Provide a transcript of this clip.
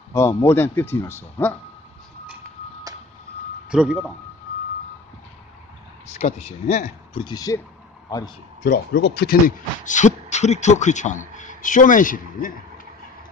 More than 15 years. 어? Drug이거든. Scottish, British, Irish, drug. 그리고 pretending strict Christian, 쇼맨십이.